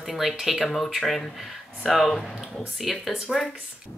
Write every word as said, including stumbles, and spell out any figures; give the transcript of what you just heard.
Like take a Motrin. So we'll see if this works.